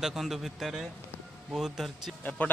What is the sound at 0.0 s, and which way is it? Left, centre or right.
A man's voice, centre.